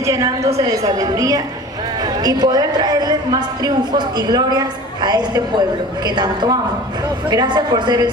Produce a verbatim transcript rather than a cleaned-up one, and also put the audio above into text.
Llenándose de sabiduría y poder traerles más triunfos y glorias a este pueblo que tanto amo. Gracias por ser el